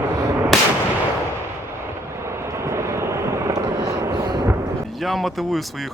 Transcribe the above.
Я мотивую своїх.